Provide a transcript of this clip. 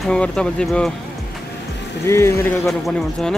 ठाउँबाट तपाईँले चाहिँ यो फेरि मेडिकल गर्नुपर्ने हुन्छ होइन।